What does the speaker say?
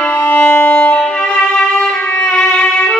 (no speech)